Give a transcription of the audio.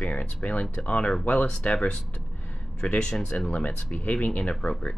Failing to honor well-established traditions and limits, behaving inappropriately.